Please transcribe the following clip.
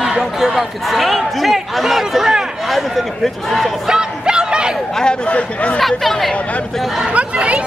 You don't care about consent? Dude, I'm not taking, I haven't taken pictures since y'all Stop filming! I haven't taken any pictures. Stop filming! I haven't taken pictures.